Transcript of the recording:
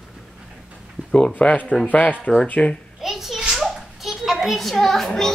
You're going faster and faster, aren't you? Did you take a picture of me?